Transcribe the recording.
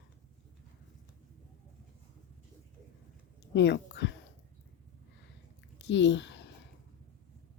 New York. Ki.